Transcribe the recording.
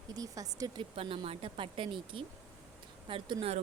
ఇది first trip అన్నమాట పట్టణీకి పడుతున్నారు.